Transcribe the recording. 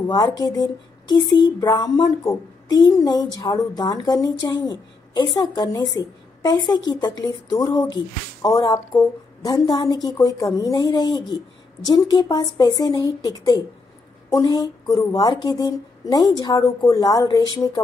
गुरुवार के दिन किसी ब्राह्मण को 3 नई झाड़ू दान करनी चाहिए। ऐसा करने से पैसे की तकलीफ दूर होगी और आपको धन धान्य की कोई कमी नहीं रहेगी। जिनके पास पैसे नहीं टिकते उन्हें गुरुवार के दिन नई झाड़ू को लाल रेशमी।